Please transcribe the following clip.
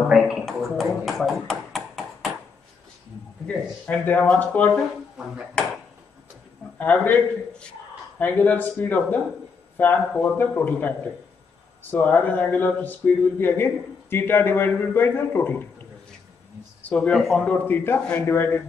Pi k. 4 pi. Okay, and they have asked for the average angular speed of the fan over the total time taken. So average angular speed will be again theta divided by the total time taken. So we have found out theta and divided.